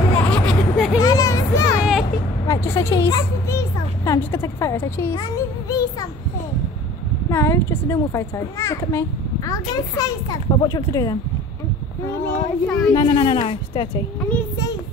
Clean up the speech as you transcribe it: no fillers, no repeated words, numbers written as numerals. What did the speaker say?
Right, just say cheese. I have to do something. No, I'm just going to take a photo. Say cheese. I need to do something. No, just a normal photo. No. Look at me. I'm going to say something. Well, what do you want to do then? No, no, no, no, no. It's dirty. I need to say.